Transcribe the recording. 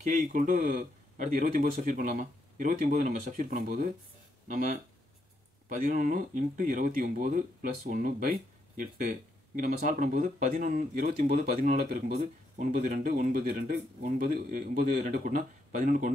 K equal to அடுத்து 29 substitute பண்ணலாமா? 29 நம்ம சப்ஸ்டியூட் பண்ணும்போது நம்ம 11 into 29 plus 1 by 8. இங்கே நம்ம சால்வ் பண்ணும்போது 11 29 11 பெருக்கும்போது 9 2 9 2 9 9 2 கூட்டினா 11 1.